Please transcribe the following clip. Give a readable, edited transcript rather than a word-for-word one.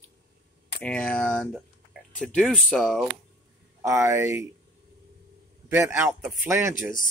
And to do so, I bent out the flanges.